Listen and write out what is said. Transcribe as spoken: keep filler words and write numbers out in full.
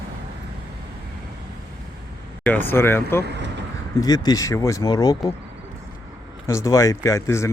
Kia Sorento дві тисячі восьмого року з два і п'ять дизельним.